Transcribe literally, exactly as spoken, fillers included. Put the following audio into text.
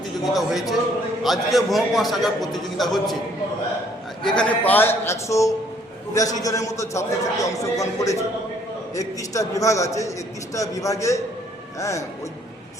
প্রতিযোগিতা হয়েছে। আজকে মহকুমা শাখার প্রতিযোগিতা হচ্ছে। এখানে প্রায় একশো তিরাশি জনের মতো ছাত্রছাত্রী অংশগ্রহণ করেছে। একত্রিশটা বিভাগ আছে, একত্রিশটা বিভাগে হ্যাঁ ওই।